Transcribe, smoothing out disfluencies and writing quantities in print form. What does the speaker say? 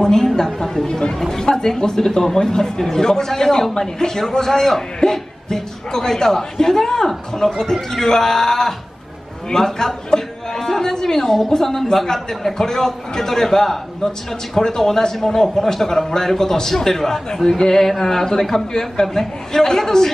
5人だったということでね、まあ、前後すると思いますけれども、ひろこちゃんよ、約4万人。ひろこちゃんよ、できっこがいたわ。やだ、この子できるわ、分かってるわ。幼馴染のお子さんなんです。分かってるね。これを受け取れば後々これと同じものをこの人からもらえることを知ってるわ。すげえな、後でかんぴょうやっからね。ありがとうございます。